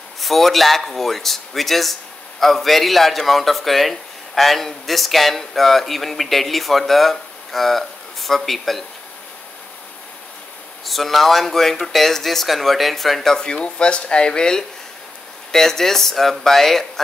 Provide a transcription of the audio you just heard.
4 lakh volts, which is a very large amount of current, and this can even be deadly for people. So now I'm going to test this converter in front of you. First I will test this by